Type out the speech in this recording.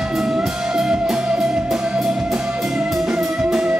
(no speech)